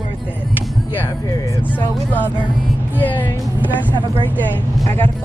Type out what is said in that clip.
Worth it. Yeah, period. So we love her. Yay. You guys have a great day. I gotta.